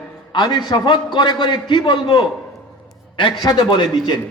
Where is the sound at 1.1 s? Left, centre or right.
Left.